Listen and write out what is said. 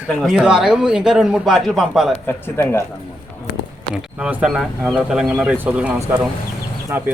మీ ద్వారా ఇంకా 2-3 పార్టీలు పంపాలి. ఖచ్చితంగా. నమస్తే అన్న, ఆంధ్ర తెలంగాణ రైతు సోదరులకు నమస్కారం. నా పేరు.